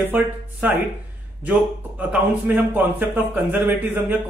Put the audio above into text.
Safer side, जो accounts में हम concept of conservatism या